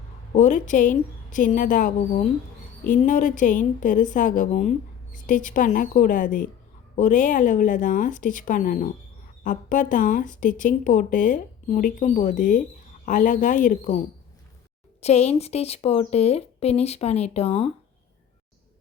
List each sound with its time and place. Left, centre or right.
0.3 s speech: left
15.0 s speech: left